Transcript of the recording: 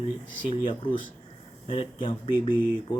Celia Cruz, Melet Young, PB.